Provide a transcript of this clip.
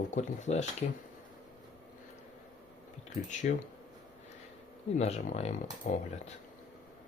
Корінь флешки, підключив і нажимаємо огляд.